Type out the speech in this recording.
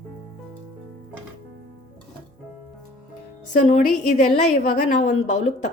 So ನೋಡಿ, ಇದೆಲ್ಲ ಇವಾಗ ನಾವು ಒಂದು ಬೌಲಿಗೆ.